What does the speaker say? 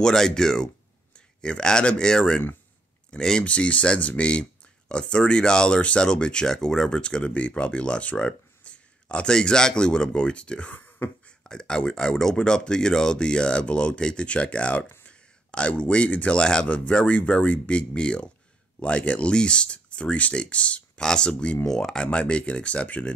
What I do if Adam Aron and AMC sends me a $30 settlement check or whatever it's going to be, probably less, right? I'll tell you exactly what I'm going to do. I would open up the envelope, take the check out. I would wait until I have a very, very big meal, like at least 3 steaks, possibly more. I might make an exception.